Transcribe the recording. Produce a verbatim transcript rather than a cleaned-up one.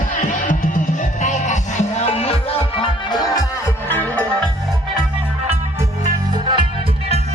ไกลกันให้ลองนี้ลองของบ้าน